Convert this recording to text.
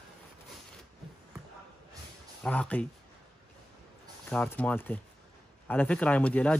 راقي كارت مالته. على فكرة هاي موديلات.